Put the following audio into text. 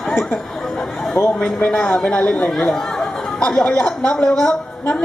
โอ้ไม่น่าเล่นอะไรอย่างนี้เลยอ่ะยอยักษ์นับเร็วครับ นับ